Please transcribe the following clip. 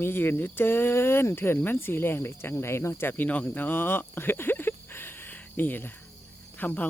มียืนอยู่เจินเถินมันสีแรงได้จังไดเนาะจ้ะพี่น้องเนาะ นี่ล่ะ ทำพัง